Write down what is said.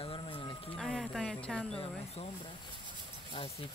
Duermen en la esquina. Ahí están echando, ¿ves? Sombra. Así.